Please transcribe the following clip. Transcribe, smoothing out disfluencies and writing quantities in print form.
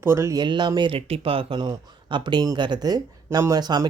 பொருள் எல்லாமே ரெட்டிப்பாகணும் அப்படிங்கிறது நம்ம சாமி.